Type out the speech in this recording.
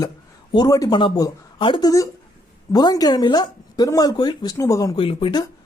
ஒரு வாட்டி பண்ணால் போதும். அடுத்தது புதன்கிழமையில் பெருமாள் கோயில், விஷ்ணு பகவான் கோயிலுக்கு போயிட்டு